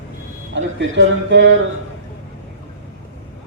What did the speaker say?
आणि त्याच्यानंतर.